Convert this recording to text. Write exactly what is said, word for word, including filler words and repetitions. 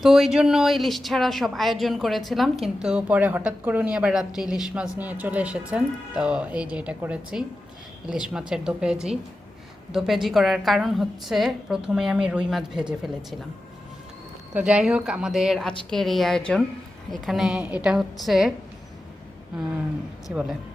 তো ওই জন্য ইলিশ ছাড়া সব আয়োজন করেছিলাম, কিন্তু পরে হঠাৎ করে উনি আবার রাত্রে ইলিশ মাছ নিয়ে চলে এসেছেন। তো এই যে এটা করেছি ইলিশ মাছের দোপেজি। দোপেজি করার কারণ হচ্ছে প্রথমে আমি রুই মাছ ভেজে ফেলেছিলাম। তো যাই হোক, আমাদের আজকের এই আয়োজন এখানে এটা হচ্ছে কি বলে।